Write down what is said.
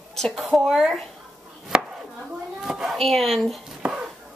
To core and